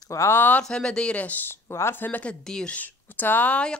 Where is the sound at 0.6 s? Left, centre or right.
Centre; by 2.0 s left.